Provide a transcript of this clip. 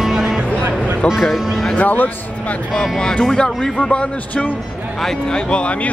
Okay. Now let's. It's about 12 watts. Do we got reverb on this too? Well, I'm using.